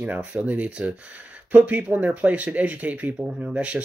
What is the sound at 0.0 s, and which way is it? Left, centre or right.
Speech, right.